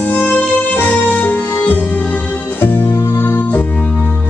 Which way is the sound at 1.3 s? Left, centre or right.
Left.